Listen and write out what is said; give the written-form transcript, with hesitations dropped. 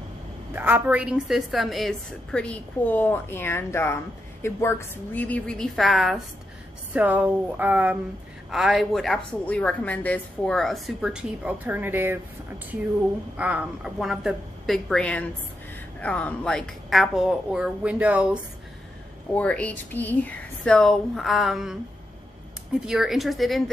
The operating system is pretty cool, and it works really, really fast. So I would absolutely recommend this for a super cheap alternative to one of the big brands like Apple or Windows or HP. So if you're interested in